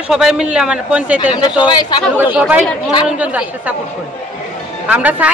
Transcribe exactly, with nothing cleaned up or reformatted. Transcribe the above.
সবাই মিললে আমার পঞ্চায়েতের যত সবাই মনোরঞ্জন দাসকে সাপোর্ট করে আমরা চাই।